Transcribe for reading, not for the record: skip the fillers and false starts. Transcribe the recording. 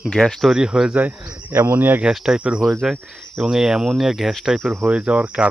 Gas তৈরি হয়ে যায়, অ্যামোনিয়া গ্যাস টাইপের হয়ে যায়। এবং এই অ্যামোনিয়া গ্যাস টাইপের হয়ে যাওয়ার কারণে।